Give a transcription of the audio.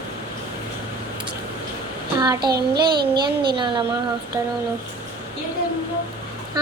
ఆ టైంలో ఇంకేం తినాలమ్మా ఆఫ్టర్నూన్? ఏ టైంలో?